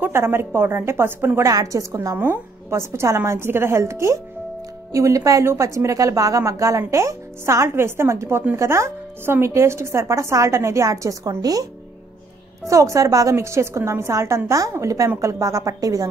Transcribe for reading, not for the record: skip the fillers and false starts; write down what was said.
Turmeric powder అంటే పసుపును కూడా యాడ్ చేసుకుందాము. పసుపు చాలా మంచిది కదా హెల్త్కి. ఈ ఉల్లిపాయలు పచ్చిమిరకాయలు బాగా మగ్గాలంటే సాల్ట్ వేస్తే మగ్గిపోతుంది కదా. సో మీ టేస్ట్కి సరిపడా సాల్ట్ అనేది యాడ్ చేసుకోండి. సో ఒకసారి బాగా మిక్స్ చేసుకుందాం. ఈ సాల్ట్ అంతా ఉల్లిపాయ ముక్కలకు బాగా పట్టే విధంగా.